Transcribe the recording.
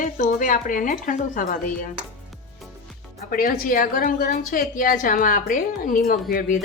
તો હવે આપણે એને ઠંડુ થવા દઈએ. આપણે હજી આ ગરમ ગરમ છે ત્યાં જ આમાં આપણે નિમક ભેળવી.